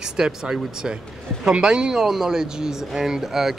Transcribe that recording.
Steps, I would say. Combining our knowledges and